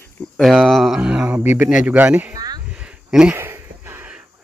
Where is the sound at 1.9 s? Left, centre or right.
Right.